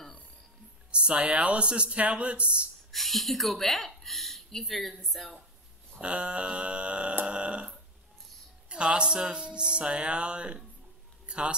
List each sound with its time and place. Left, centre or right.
0.9 s music: right
2.9 s speech: centre
5.9 s music: right
11.2 s a sound: right